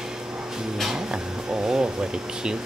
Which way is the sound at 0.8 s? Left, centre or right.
Centre.